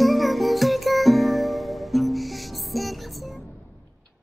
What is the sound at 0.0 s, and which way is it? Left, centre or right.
Music, centre.